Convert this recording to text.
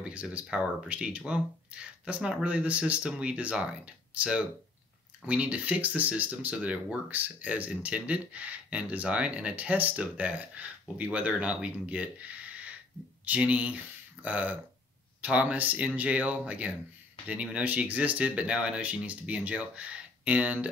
Because of his power or prestige. Well, that's not really the system we designed. So we need to fix the system so that it works as intended and designed. And a test of that will be whether or not we can get Ginni Thomas in jail. Again, didn't even know she existed, but now I know she needs to be in jail. And